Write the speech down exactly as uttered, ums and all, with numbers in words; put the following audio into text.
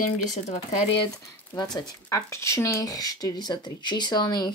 sedemdesiatdva kariet, dvadsať akčných, štyridsaťtri číselných.